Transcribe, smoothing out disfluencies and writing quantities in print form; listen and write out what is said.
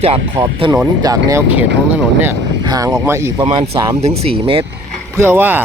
จากขอบถนนจากแนวเขตของถนนเนี่ยห่างออกมาอีกประมาณ 3-4 เมตร เพื่อว่า